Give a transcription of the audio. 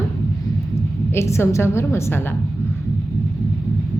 1 चमचाभर मसाला.